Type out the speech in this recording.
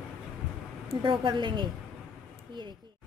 Draw कर लेंगे। ये देखिए।